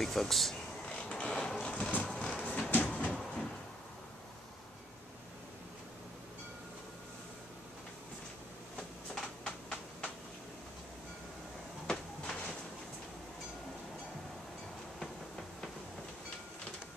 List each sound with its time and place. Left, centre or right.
0.0 s speech: centre
0.8 s printer: centre
2.0 s a sound: centre
2.7 s train: centre
9.4 s typing: centre
11.9 s a sound: centre